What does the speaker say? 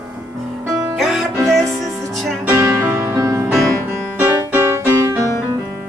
God blesses a child.